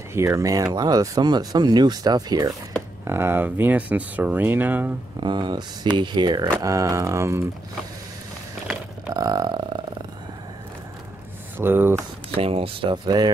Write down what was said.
Here, man, a lot of some new stuff here. Venus and Serena. Let's see here. Sleuth, same old stuff there.